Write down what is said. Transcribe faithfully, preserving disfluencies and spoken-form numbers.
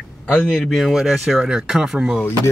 I just need to be in what that said right there, comfort mode. You